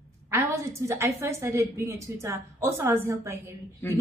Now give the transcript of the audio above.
I was a tutor. I first started being a tutor. Also, I was helped by Harry.